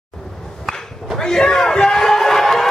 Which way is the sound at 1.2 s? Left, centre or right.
Centre.